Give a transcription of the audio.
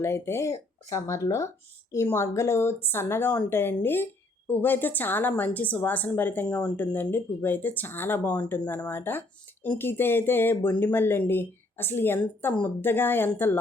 అయితే సమ్మర్లో ఈ మొగ్గలు సన్నగా ఉంటాయండి. పువ్వు అయితే చాలా మంచి సువాసన భరితంగా ఉంటుందండి. పువ్వు అయితే చాలా బాగుంటుంది అనమాట. ఇంక ఇదైతే బొండి మల్లి అండి. అసలు ఎంత ముద్దగా ఎంత.